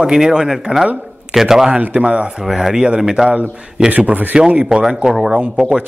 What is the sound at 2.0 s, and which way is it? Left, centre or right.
Speech, right.